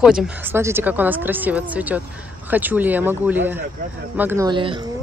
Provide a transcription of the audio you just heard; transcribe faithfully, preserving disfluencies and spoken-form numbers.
Ходим. Смотрите, как у нас красиво цветет. Хочу ли я, могу ли я. Магнолия.